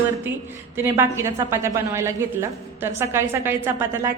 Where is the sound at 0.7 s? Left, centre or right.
Centre.